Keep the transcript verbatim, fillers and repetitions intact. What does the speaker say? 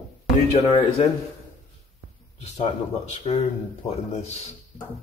New generator's in. Just tightening up that screw and putting this.